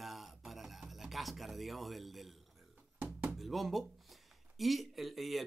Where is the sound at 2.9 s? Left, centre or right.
Right.